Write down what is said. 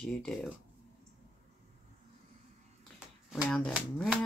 You do. Round and round.